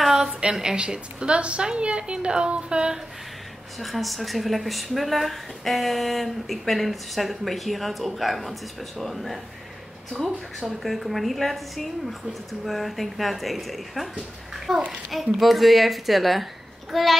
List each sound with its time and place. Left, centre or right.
0.0 s a sound: centre
0.5 s a woman's voice: centre
3.8 s speech: centre